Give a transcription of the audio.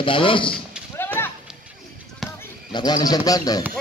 Dayos. Nakuha ni Servando.